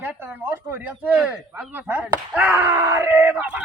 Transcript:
ক্ষেতটা নষ্ট হয়ে গেছে। হ্যাঁ? আরে বাবা।